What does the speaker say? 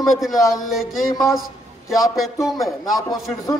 Με την αλληλεγγύη μας και απαιτούμε να αποσυρθούν.